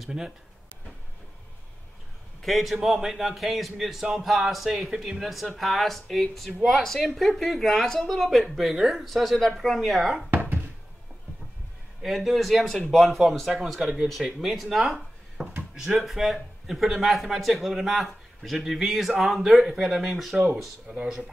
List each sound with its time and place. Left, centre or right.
0.0 s speech: centre
2.4 s a man's voice: centre
12.0 s a man's voice: centre
20.9 s speech: centre